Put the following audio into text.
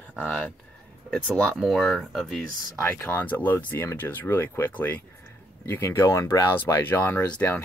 It's a lot more of these icons. It loads the images really quickly. You can go and browse by genres down